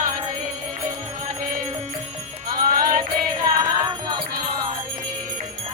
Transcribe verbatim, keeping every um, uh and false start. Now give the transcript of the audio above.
Hare Hare, Hare Ram Hare.